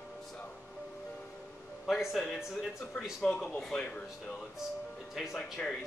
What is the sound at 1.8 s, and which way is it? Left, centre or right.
Speech, centre.